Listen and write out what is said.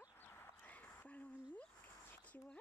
Balonik? Jaki ładny.